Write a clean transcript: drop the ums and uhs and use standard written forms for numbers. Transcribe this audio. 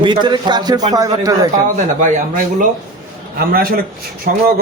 ভিতরে কাঠের ফাইবারটা দেখেন। পাওয়া যায় না ভাই, আমরা এগুলো আসলে সংগ্রহ।